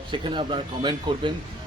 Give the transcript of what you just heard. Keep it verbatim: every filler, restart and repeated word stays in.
সেখানে আপনারা কমেন্ট করবেন।